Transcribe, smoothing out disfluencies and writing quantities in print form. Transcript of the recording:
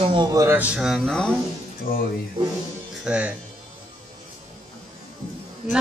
Somos por allá, ¿no? Obvio. Sí.